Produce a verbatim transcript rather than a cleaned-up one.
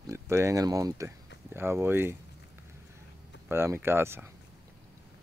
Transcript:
Estoy en el monte, ya voy para mi casa.